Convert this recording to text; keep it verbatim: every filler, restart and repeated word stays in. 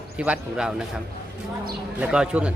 ที่วัดของเรานะครับ แล้วก็ช่วง